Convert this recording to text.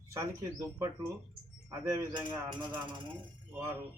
చలికి దుప్పట్లు, అదేవిధంగా అన్నదానము వారు.